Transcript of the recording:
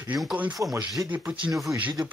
Et encore une fois, moi j'ai des petits-neveux et j'ai des